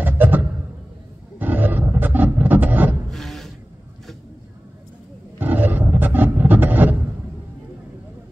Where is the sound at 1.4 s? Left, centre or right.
Right.